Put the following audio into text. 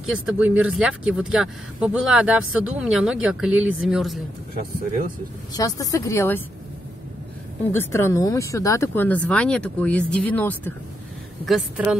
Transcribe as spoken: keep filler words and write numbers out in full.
Такие с тобой мерзлявки. Вот я побыла, да, в саду, у меня ноги околели, замерзли. Сейчас согрелась? Сейчас-то согрелась. Он гастроном еще, да, такое название такое из девяностых. Гастроном.